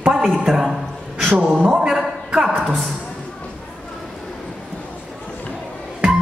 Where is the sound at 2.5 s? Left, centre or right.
Centre.